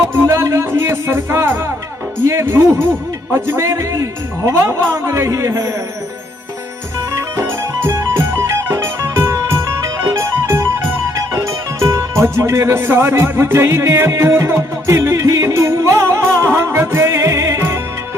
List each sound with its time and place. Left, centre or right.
0.1 s music: right
2.2 s speech: right
3.3 s music: right
3.6 s speech: right
7.1 s music: right